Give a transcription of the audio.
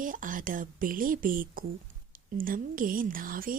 ಆದ ಬೆಳೆ ಬೇಕು. ನಮಗೆ ನಾವೇ.